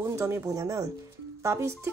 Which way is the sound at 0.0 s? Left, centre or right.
Right.